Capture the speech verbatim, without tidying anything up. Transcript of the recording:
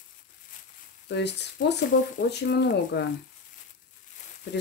То есть способов очень много.